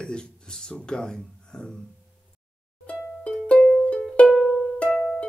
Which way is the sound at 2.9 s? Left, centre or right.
Left.